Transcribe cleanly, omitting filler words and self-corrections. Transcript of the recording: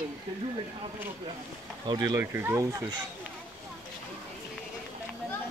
How do you like your goldfish?